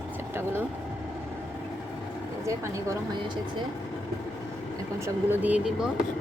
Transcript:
চ্যাপটাগুলো। এই যে পানি গরম হয়ে এসেছে, এখন সবগুলো দিয়ে দিব।